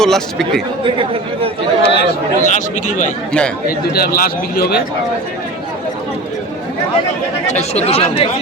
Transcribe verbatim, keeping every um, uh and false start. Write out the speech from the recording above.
Last বিক্রি? Last বিক্রি ভাই। হ্যাঁ। এই দুইটা লাস্ট বিক্রি হবে চারশো দুশো।